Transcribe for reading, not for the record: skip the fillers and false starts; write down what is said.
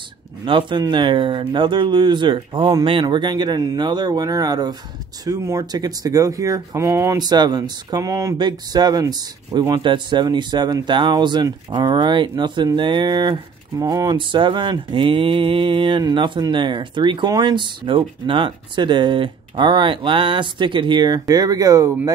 Nothing there. Another loser. Oh man, we're going to get another winner out of two more tickets to go here. Come on, sevens. Come on, big sevens. We want that 77,000. All right, nothing there. Come on, seven. And nothing there. Three coins? Nope, not today. All right, last ticket here. Here we go.